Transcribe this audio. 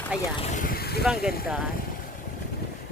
Ayan. Di ba ang ganda?